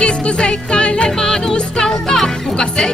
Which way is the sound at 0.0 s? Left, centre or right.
Left.